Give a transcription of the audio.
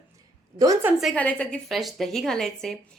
2 चमचे घालायचे अगदी फ्रेश दही घालायचे.